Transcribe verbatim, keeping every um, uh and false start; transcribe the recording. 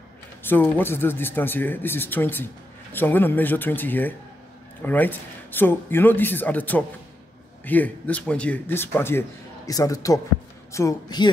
So what is this distance here? This is twenty. So I'm going to measure twenty here. All right. So you know this is at the top here, this point here, this part here is at the top. So here.